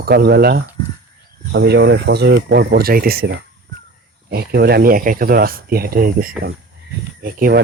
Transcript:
সকালবেলা আমি যখন ওই ফজরের পর পর যাইতেছিলাম, একেবারে আমি একা একা তো রাস্তা দিয়ে হেঁটে যাইতেছিলাম, একেবারে।